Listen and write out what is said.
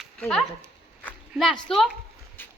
હા? નાસ્તો.